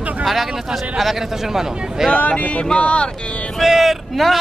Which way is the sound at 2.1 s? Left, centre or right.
Left.